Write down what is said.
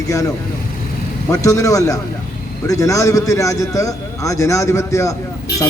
മറ്റൊന്നിനുമല്ല. ഒരു ജനാധിപത്യ രാജ്യത്ത് ആ ജനാധിപത്യ.